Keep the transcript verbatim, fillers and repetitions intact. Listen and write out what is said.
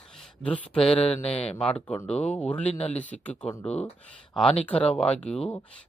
ದುಷ್ಪ್ರೇರಣೆ ಮಾಡಿಕೊಂಡು ಉರುಳಿನಲ್ಲಿ ಸಿಕ್ಕಿಕೊಂಡು ಹಾನಿಕರವಾಗಿಯೂ.